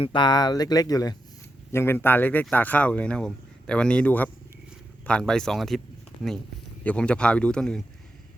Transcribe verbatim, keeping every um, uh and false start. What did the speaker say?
ตาเล็ก ๆ อยู่เลย ยังเป็นตาเล็ก ๆ ตาข้าวเลยนะผม แต่วันนี้ดูครับ ผ่านไปสองอาทิตย์นี่ เดี๋ยวผมจะพาไปดูต้นอื่น